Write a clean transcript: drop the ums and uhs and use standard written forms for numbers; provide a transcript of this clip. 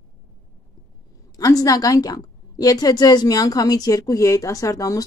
Անձնական կյանք։ Եթե ձեզ միանգամից երկու երիտասարդ ամուսնու